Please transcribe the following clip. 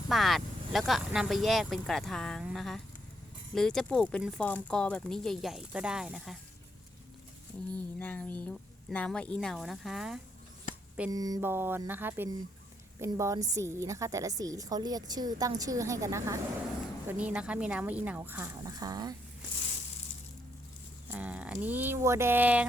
ปาดแล้วก็นำไปแยกเป็นกระถางนะคะ หรือจะปลูกเป็นฟอร์มกอแบบนี้ใหญ่ ๆ ก็ได้นะคะ นี่นางมีนามว่าอีเหนานะคะ เป็นบอนนะคะ เป็นบอนสีนะคะ แต่ละสีที่เขาเรียกชื่อตั้งชื่อให้กันนะคะ ตัวนี้นะคะมีนามว่าอีเหนาขาวนะคะ อันนี้วัวแดง